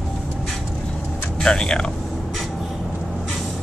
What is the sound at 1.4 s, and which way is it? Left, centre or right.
Speech, centre.